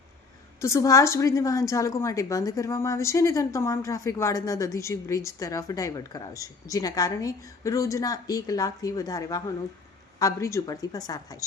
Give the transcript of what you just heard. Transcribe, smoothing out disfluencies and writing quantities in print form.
તો સુભાષ બ્રિજને વાહન ચાલકો માટે બંધ કરવામાં આવે છે અને તેનો તમામ ટ્રાફિક વાડજના દધીચી બ્રિજ તરફ ડાયવર્ટ કરાયો છે, જેના કારણે રોજના 1 લાખથી વધારે વાહનો આ બ્રિજ ઉપરથી પસાર થાય છે.